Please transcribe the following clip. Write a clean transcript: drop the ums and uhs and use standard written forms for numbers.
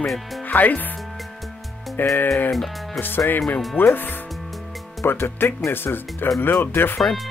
In height and the same in width, but the thickness is a little different.